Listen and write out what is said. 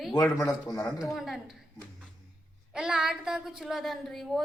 Gold medal ತೊಗೊಂಡಾರನ್ರಿ? ತೊಗೊಂಡನ್ರಿ. ಎಲ್ಲ ಆಟದಾಗು ಚಲೋ ಅದನ್ರಿ.